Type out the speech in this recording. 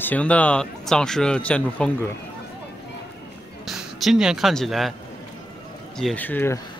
型的藏式建筑风格，今天看起来也是。